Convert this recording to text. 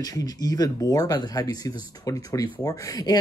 Change even more by the time you see this in 2024. And